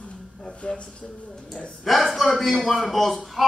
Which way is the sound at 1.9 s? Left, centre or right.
Centre.